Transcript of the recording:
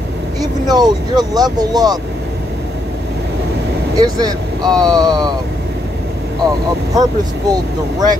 Even though your level up isn't a purposeful, direct